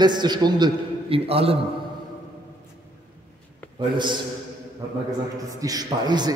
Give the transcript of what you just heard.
Letzte Stunde in allem, weil es, hat man gesagt, dass die Speise.